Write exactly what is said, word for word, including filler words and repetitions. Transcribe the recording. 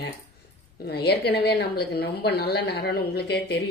ஏற்கனவே நம்மளுக்கு ரொம்ப நல்ல நேரம்னு உங்களுக்கே தெரியும்.